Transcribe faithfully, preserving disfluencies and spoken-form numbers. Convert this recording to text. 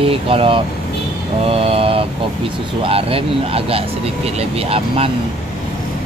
Kalau eh, kopi susu aren agak sedikit lebih aman.